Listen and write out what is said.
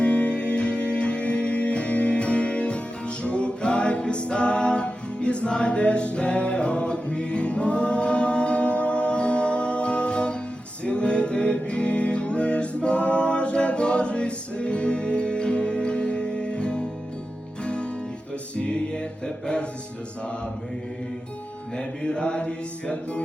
Шукай Христа і знайдеш неодмінно, зцілити біль лиш зможе Божий син. І хто сіє тепер зі сльозами, в небі радість святу.